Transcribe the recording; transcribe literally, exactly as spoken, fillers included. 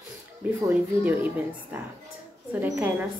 before the video even starts. So they kind of